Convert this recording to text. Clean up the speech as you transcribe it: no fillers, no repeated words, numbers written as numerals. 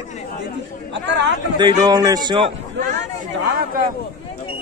दै दं नै सिङाव।